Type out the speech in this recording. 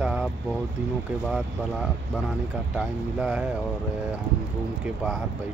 बहुत दिनों के बाद बनाने का टाइम मिला है और हम रूम के बाहर बैठे।